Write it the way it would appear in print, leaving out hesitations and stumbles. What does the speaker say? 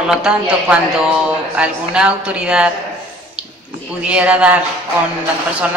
Por lo tanto, cuando alguna autoridad pudiera dar con las personas